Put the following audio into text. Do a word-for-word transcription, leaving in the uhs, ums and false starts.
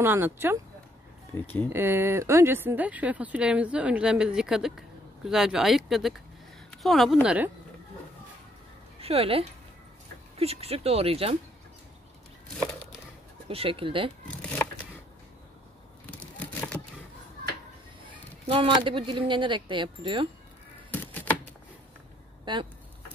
Onu anlatacağım. Peki. Ee, öncesinde şöyle fasulyelerimizi önceden biz yıkadık. Güzelce ayıkladık. Sonra bunları şöyle küçük küçük doğrayacağım. Bu şekilde. Normalde bu dilimlenerek de yapılıyor. Ben